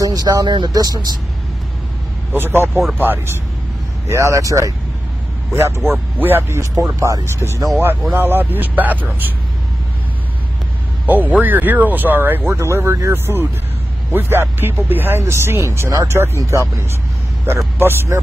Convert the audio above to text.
Things down there in the distance, those are called porta potties. Yeah, that's right. We have to use porta potties because you know what? We're not allowed to use bathrooms. Oh, we're your heroes, all right. We're delivering your food. We've got people behind the scenes in our trucking companies that are busting their